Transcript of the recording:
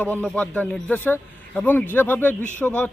বন্দ্যোপাধ্যায়ের নির্দেশে এবং যেভাবে বিশ্বভারতী।